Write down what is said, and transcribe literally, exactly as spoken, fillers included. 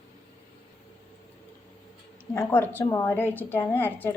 ഞാൻ കുറച്ച് മോരൊഴിച്ചിട്ടാണ് അരച്ചെടുക്കുന്നത്.